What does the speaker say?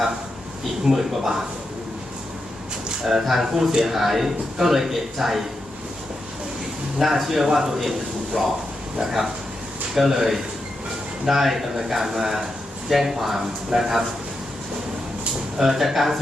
อีก10,000กว่าบาท ทางผู้เสียหายก็เลยเอะใจ น่าเชื่อว่าตัวเองจะถูกหลอกนะครับ ก็เลย ได้ดำเนินการมาแจ้งความนะครับ จากการ